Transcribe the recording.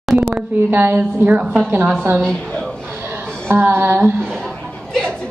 Few more for you guys. You're fucking awesome.